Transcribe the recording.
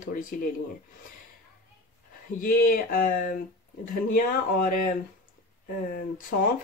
थोड़ी सी ले ली है। ये धनिया और सौंफ।